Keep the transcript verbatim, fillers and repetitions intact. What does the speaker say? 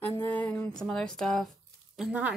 And then some other stuff. And not.